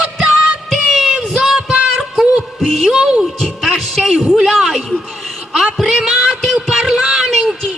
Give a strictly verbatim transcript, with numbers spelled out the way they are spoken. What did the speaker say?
Депутати в зоопарку п'ють та ще й гуляють, а примати в парламенті.